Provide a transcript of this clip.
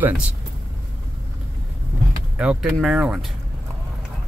Woodlands, Elkton, Maryland.